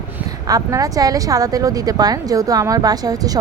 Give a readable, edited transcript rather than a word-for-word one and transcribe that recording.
আপনারা চাইলে সাদা তেলও দিতে পারেন, যেহেতু আমার বাসায় হচ্ছে।